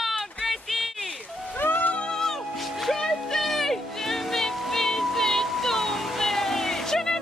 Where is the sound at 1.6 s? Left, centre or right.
Left.